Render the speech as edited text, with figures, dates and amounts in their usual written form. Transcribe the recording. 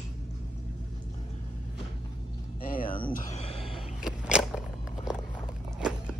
And